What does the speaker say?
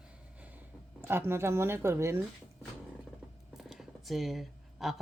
আপনারা মনে করবেন যে।